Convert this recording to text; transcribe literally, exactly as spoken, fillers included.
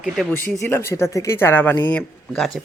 কেটে বসিয়েছিলাম, সেটা থেকেই চারা বানিয়ে গাছে।